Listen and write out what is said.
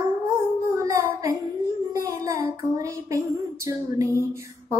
నవ్వుల వెన్నెల కురిపించునే.